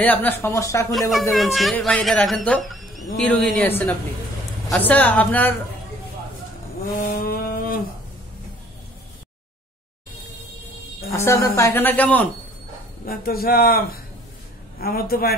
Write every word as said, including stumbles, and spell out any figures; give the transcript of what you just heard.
আপনার সমস্যা খুলে বলতে বলছে। ভাই এটা রাখেন তো, কি রোগী নিয়ে আসছেন আপনি? আচ্ছা আপনার আচ্ছা আপনার পায়খানা কেমন? ডাক্তার সাহেব আমার তো।